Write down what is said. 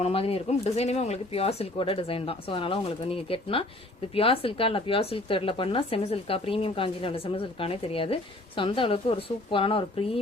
மாதிரி இருக்கும். டிசைனுமே உங்களுக்கு பியூர் சில்கோட டிசைன் தான். ஸோ அதனால உங்களுக்கு நீங்கள் கேட்டினா இது பியூர் சில்கா இல்லை பியூர் சில்க் த்ரெட்ல பண்ணால் செமி சில்கா, ப்ரீமியம் காஞ்சியில் உள்ள செமி சில்கானே தெரியாது. ஸோ அந்த அளவுக்கு ஒரு சூப்பரான ஒரு.